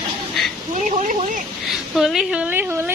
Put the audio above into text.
Huli, huli, huli. Huli, huli, huli.